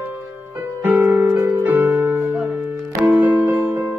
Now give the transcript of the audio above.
Agora.